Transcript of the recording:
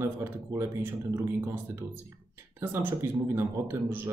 W artykule 52 Konstytucji. Ten sam przepis mówi nam o tym, że